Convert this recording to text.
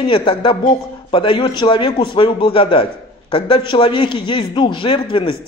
Тогда Бог подает человеку свою благодать. Когда в человеке есть дух жертвенности,